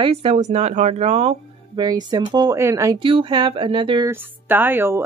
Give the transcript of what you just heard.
Guys, that was not hard at all. Very simple. And I do have another style.